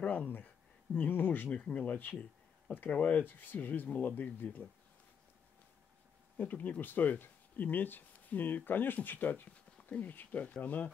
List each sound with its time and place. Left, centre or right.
0.0 s a sound: left
0.9 s speech: left
6.3 s speech: left